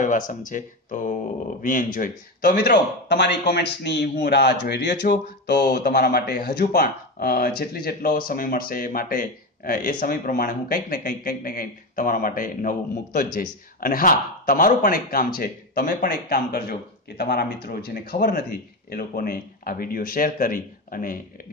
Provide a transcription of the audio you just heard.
એવા સમ છે, તો વી એન્જોય. તો મિત્રો, તમારી કોમેન્ટ્સની હું રાહ જોઈ રહ્યો છું. તો તમારા માટે હજુ પણ જેટલો સમય મળશે એ માટે એ સમય પ્રમાણે હું કંઈક ને કંઈક, કંઈક ને કંઈક તમારા માટે નવું મૂકતો જ જઈશ. અને હા, તમારું પણ એક કામ છે, તમે પણ એક કામ કરજો કે તમારા મિત્રો જેને ખબર નથી એ લોકોને આ વિડીયો શેર કરી અને.